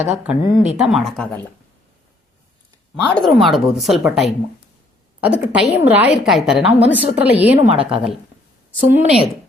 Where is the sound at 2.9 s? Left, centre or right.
Centre.